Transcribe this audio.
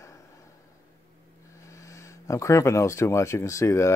I'm crimping those too much, you can see that.